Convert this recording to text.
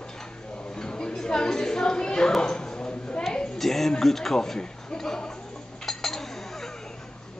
You can come and just help me out. Okay? Damn good coffee.